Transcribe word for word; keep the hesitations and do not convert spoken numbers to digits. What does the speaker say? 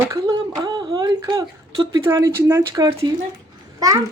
Bakalım. Aa, harika. Tut, bir tane içinden çıkartayım. Ben.